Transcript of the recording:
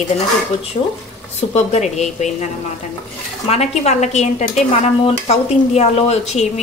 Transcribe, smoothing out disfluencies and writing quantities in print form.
ఏదైనా చెప్పొచ్చు, సూపర్గా రెడీ అయిపోయింది అన్నమాట. మనకి వాళ్ళకి ఏంటంటే మనము సౌత్ ఇండియాలో వచ్చి ఏమి